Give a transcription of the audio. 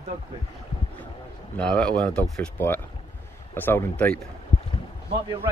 Dogfish. No, that wasn't a dogfish bite. That's holding deep. Might be a